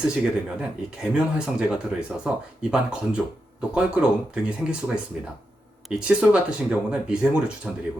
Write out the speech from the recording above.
쓰시게 되면은 이 계면 활성제가 들어있어서 입안 건조, 또 껄끄러움 등이 생길 수가 있습니다. 이 칫솔 같으신 경우는 미세모를 추천드리고요.